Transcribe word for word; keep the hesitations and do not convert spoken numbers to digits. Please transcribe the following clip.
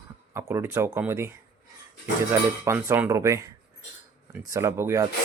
आकुर्डी चौकामध्ये. इथे झाले पंचावन्न रुपये. आणि चला बघूया आज.